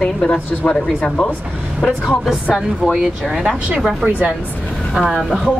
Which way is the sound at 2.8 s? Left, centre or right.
Centre.